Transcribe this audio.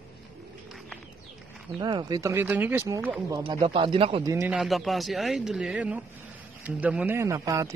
Wala, kitang-kita nyo guys, baka madapa din ako. Di ninadapa si Idol eh, no? Ang damo na yan, napati.